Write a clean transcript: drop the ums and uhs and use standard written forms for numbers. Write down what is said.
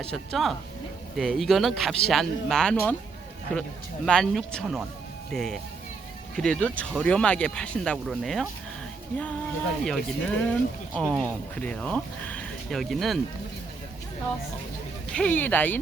하셨죠? 네, 이거는 값이 한 10,000원, 16,000원. 네, 그래도 저렴하게 파신다고 그러네요. 야, 여기는 그래요. 여기는 K라인.